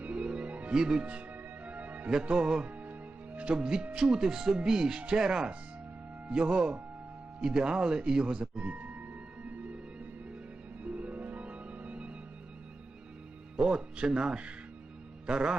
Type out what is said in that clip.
Їдуть для того, щоб відчути в собі ще раз його ідеали і його заповіти. Отче наш, Тарас.